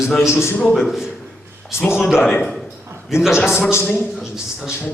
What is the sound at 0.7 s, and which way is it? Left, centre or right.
Speech, centre.